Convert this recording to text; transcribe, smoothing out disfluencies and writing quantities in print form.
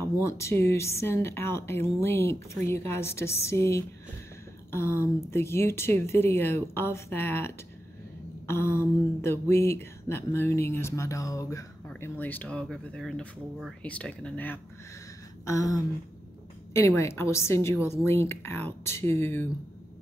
I want to send out a link for you guys to see the YouTube video of that. The week that moaning is my dog, or Emily's dog over there in the floor. He's taking a nap. Anyway, I will send you a link out to